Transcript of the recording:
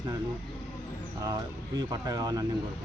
భూమి పట్టా కావాలని నేను కోరుకుంటున్నాను.